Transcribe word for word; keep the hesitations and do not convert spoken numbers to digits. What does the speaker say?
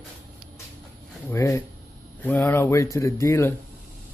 We're, we're on our way to the dealer.